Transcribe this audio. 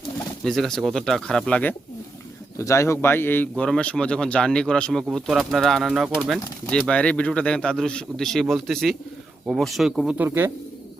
নিজের কাছে কতটা খারাপ লাগে। তো যাই হোক ভাই, এই গরমের সময় যখন জার্নি করার সময় কবুতর আপনারা আনা নেওয়া করবেন, যে বাইরে ভিডিওটা দেখেন তাদের উদ্দেশ্যেই বলতেছি, অবশ্যই কবুতরকে।